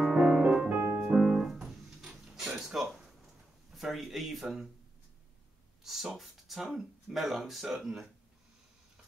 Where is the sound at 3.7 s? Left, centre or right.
Centre.